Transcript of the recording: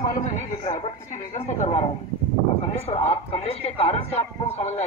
मालूम है नहीं दिख रहा है, बट किसी रीजन से करवा रहा हूँ। कमलेश, और आप कमलेश के कारण से आपको समझ में।